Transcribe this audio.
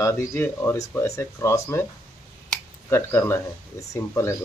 दीजिए और इसको ऐसे क्रॉस में कट करना है। ये सिंपल है।